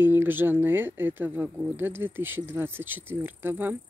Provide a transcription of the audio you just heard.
Веник Жанне этого года, 2024.